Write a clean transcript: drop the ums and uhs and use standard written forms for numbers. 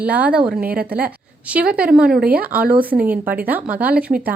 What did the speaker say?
இல்லாத ஒரு நேரத்தில் சிவபெருமானுடைய ஆலோசனையின் படிதான் மகாலட்சுமி.